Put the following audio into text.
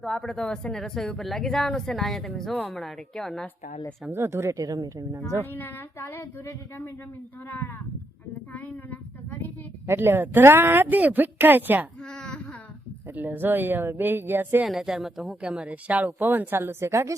તો આપણે તો છે ને રસોઈ ઉપર લાગી જવાનું છે ને. અહીંયા તમે જોવો હમણાં કેવા નાસ્તા હાલે છે. આમ જો, ધૂળેટી રમી રમીને આમ જો. ધાણીના નાસ્તા હાલે, ધૂળેટી રમીને રમીને ધરાણા, એટલે ધાણીનો નાસ્તો કરી છે. એટલે ધરાણા હતી, ભૂખા છે. હા. એટલે જોઈએ હવે બેસી ગયા છે ને. અત્યારમાં તો હું કે અમારે શાળું પવન ચાલુ છે કાકી.